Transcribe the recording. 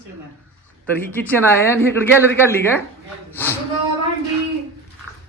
तर ही किचन आहे आणि इकडे गॅलरी काढली काय? भांडी.